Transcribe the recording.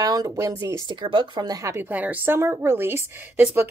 Whimzey sticker book from the Happy Planner summer release. This book